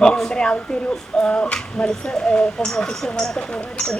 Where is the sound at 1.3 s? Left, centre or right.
Left.